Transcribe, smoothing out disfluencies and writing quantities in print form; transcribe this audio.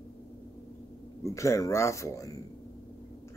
We were playing raffle, and